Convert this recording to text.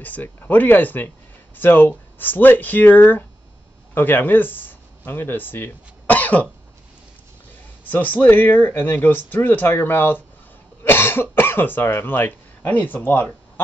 Sick. What do you guys think? So slit here. Okay, I'm gonna see. So slit here and then goes through the Tigermouth. Sorry, I'm like, I need some water.